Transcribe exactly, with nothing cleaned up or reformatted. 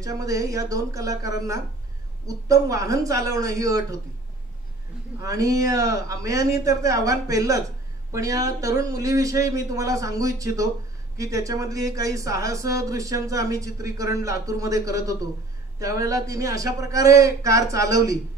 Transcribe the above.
त्याच्यामध्ये या दोन कलाकारांना उत्तम वाहन चालवणं ही अट होती आणि अमेयानी तर ते आव्हान पेललंच, पण या तरुण मुलीविषयी मी तुम्हाला सांगू इच्छितो की त्याच्यामधली काही साहस दृश्यांचं आम्ही चित्रीकरण लातूरमध्ये करत होतो, त्यावेळेला तिने अशा प्रकारे कार चालवली.